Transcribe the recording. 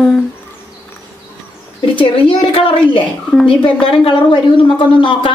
ഒരു ചെറിയൊരു കളറില്ലേ? ഇനിയിപ്പോ എന്തോരം കളർ വരൂ നമുക്കൊന്ന് നോക്കാം.